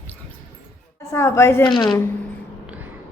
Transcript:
सहा पाहिजे ना.